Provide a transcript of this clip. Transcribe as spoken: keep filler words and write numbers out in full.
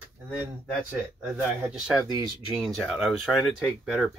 And then that's it. And I just have these jeans out. I was trying to take better